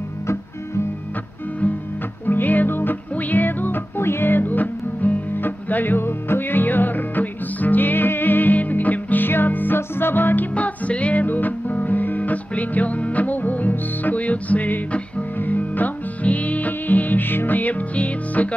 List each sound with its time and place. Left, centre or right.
2.2 s music: left
10.5 s music: left
11.2 s music: left